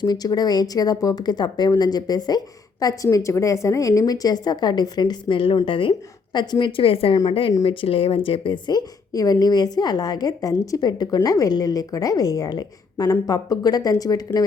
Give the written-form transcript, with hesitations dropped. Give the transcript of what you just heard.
మిర్చి కూడా వేయచ్చు కదా పోపుకి, తప్పేముందని చెప్పేసి పచ్చిమిర్చి కూడా వేసాను. ఎండుమిర్చి వేస్తే ఒక డిఫరెంట్ స్మెల్ ఉంటుంది. పచ్చిమిర్చి వేసాను అనమాట, ఎండుమిర్చి లేవని చెప్పేసి. ఇవన్నీ వేసి అలాగే దంచి పెట్టుకున్న వెల్లుల్లి కూడా వేయాలి. మనం పప్పుకు కూడా దంచి పెట్టుకున్న.